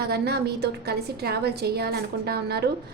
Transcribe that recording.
ఎలాగన్నా మీతో కలిసి ట్రావెల్ చేయాలనుకుంటా ఉన్నారు.